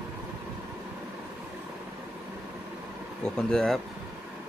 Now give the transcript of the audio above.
Open the app.